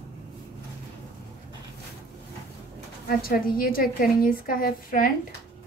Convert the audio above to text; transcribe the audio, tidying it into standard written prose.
अच्छा जी, ये चेक करेंगे, इसका है फ्रंट।